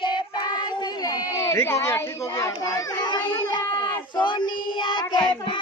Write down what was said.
ठीक हो गया, ठीक हो गया। सोनिया के।